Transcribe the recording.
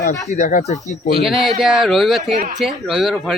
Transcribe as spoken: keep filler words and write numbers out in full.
আর কি দেখাচ্ছে, কি করলেন? এখানে এটা রবিবার থেকে হচ্ছে, রবিবার।